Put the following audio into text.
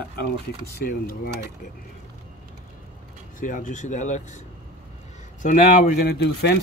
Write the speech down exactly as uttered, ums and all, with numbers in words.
I don't know if you can see it in the light, but see how juicy that looks? So now we're gonna do thin.